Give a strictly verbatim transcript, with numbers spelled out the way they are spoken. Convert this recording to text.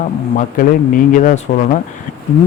மக்களே நீங்கள் தான் சொல்லணும்.